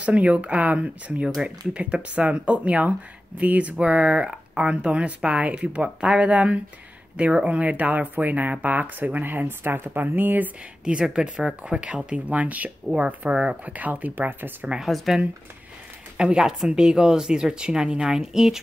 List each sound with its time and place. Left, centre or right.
0.0 s speech: right
10.8 s speech: centre; by 14.7 s right
14.8 s speech: centre